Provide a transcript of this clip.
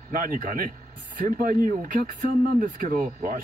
何かね。先輩にお客さんなんですけど。わ。